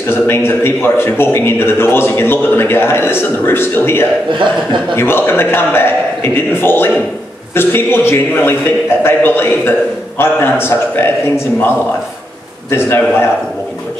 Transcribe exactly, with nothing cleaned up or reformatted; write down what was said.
Because it means that people are actually walking into the doors. You can look at them and go, hey, listen, the roof's still here. You're welcome to come back. It didn't fall in. Because people genuinely think that. They believe that I've done such bad things in my life, there's no way I could walk into a